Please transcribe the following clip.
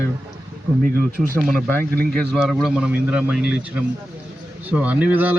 మీకు చూసిన మన బ్యాంక్ లింకేజ్ ద్వారా కూడా మనం ఇందిరమ్మ ఇండ్లు ఇచ్చినాం. సో అన్ని విధాల.